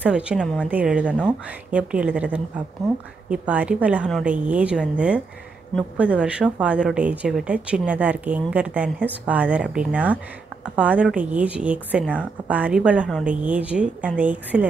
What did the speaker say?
வச்சு நம்ம வந்து எழுதணும். எப்படி எழுதுறதுன்னு பார்ப்போம். இப்போ அறிவழகனோட ஏஜ் வந்து 30 வருஷம் ஃபாதரோட ஏஜை விட சின்னதாக இருக்குது, younger than his father அப்படின்னா ஃபாதரோட ஏஜ் எக்ஸுனா அப்போ அறிவழகனோட ஏஜ் அந்த எக்ஸில்.